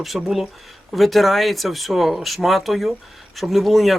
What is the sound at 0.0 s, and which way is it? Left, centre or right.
Speech, centre.